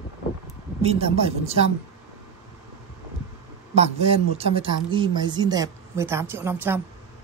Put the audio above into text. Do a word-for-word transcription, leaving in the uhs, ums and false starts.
Pin tám mươi bảy phần trăm. Bản vê en một trăm mười tám gi ga bai, máy zin đẹp, mười tám triệu năm trăm.